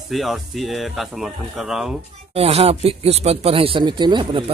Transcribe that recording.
और CAA का समर्थन कर रहा हूँ। यहाँ किस पद पर है समिति में अपना?